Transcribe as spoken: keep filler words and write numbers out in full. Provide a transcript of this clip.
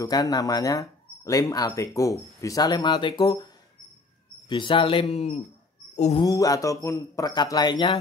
Kan namanya lem Alteco. Bisa lem Alteco, bisa lem Uhu ataupun perekat lainnya.